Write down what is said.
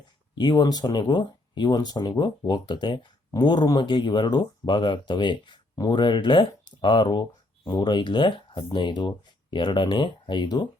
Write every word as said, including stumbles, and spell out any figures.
ಈ ಒಂದು ಸೊನ್ನೆಗೂ ಈ ಒಂದು ಸೊನ್ನೆಗೂ ಹೋಗ್ತತೆ. ಮೂರು ಮಗ್ಗೆಗೆ ಇವೆರಡು ಭಾಗ ಆಗ್ತವೆ. ಮೂರೆರಡಲೆ ಆರು, ಮೂರೈದಲೆ ಹದಿನೈದು, ಎರಡನೇ ಐದು.